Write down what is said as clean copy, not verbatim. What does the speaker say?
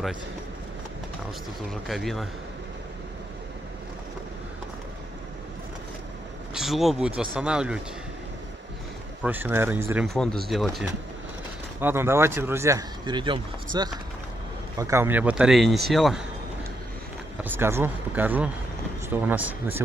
Брать. Потому что тут уже кабина. Тяжело будет восстанавливать. Проще, наверное, из ремфонда сделать ее. Ладно, давайте, друзья, перейдем в цех. Пока у меня батарея не села. Расскажу, покажу, что у нас на сегодня.